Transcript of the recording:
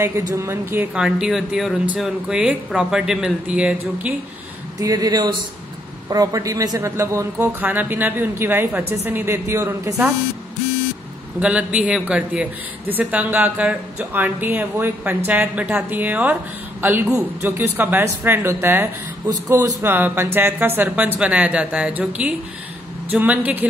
है कि जुम्मन की एक आंटी होती है और उनसे उनको एक प्रॉपर्टी मिलती है, जो कि धीरे धीरे उस प्रॉपर्टी में से मतलब उनको खाना पीना भी उनकी वाइफ अच्छे से नहीं देती और उनके साथ गलत बिहेव करती है, जिसे तंग आकर जो आंटी है वो एक पंचायत बैठाती है और अलगू जो कि उसका बेस्ट फ्रेंड होता है उसको उस पंचायत का सरपंच बनाया जाता है, जो कि जुम्मन के खिलाफ।